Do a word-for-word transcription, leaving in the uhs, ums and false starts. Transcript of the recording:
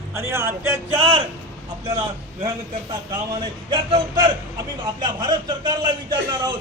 आणि हा अत्याचार आपल्याला सहन करता कामा नये. याचं उत्तर आम्ही आपल्या भारत सरकारला विचारणार आहोत.